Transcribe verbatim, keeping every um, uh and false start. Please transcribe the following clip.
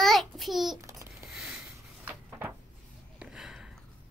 Pete.